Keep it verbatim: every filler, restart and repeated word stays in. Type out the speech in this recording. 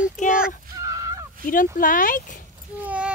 Kel. You don't like? Yeah.